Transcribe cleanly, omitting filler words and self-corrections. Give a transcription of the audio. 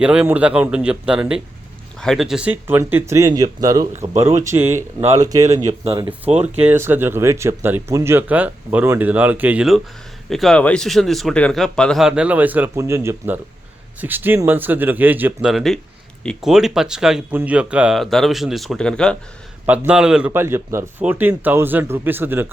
23 దాకా ఉంటుంది చెప్తున్నారండి. హైట్ వచ్చేసి 23 అని చెప్తున్నారు. ఇక బరువు వచ్చి 4 కేజీలు అని చెప్తున్నారండి. 4 కేజెస్గా దీని యొక్క వెయిట్ చెప్తున్నారు. ఈ పుంజు యొక్క బరువు అండి ఇది 4 కేజీలు. ఇక వయసు విషయం తీసుకుంటే కనుక 16 నెలల వయసు గల పుంజు అని చెప్తున్నారు. 16 మంత్స్గా దీని యొక్క ఏజ్ చెప్తున్నారండి. ఈ కోడి పచ్చకాకి పుంజు యొక్క ధర విషయం తీసుకుంటే కనుక 14,000 రూపాయలు చెప్తున్నారు. 14,000 రూపీస్గా దీని యొక్క.